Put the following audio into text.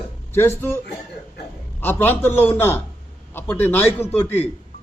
చేస్తూ ఆ ప్రాంతంలో ఉన్న అప్పటి నాయకులతోటి.